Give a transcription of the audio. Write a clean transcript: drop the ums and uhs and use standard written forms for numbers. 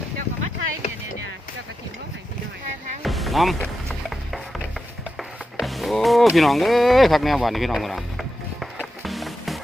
เจ้าก็มาไทยเนี่ยเจ้าก็ทิ้งลงให้พี่หน่อย นำ โอ้พี่น้องเอ้ยคักแนวบ้านนี่พี่น้องพุ่นน่ะ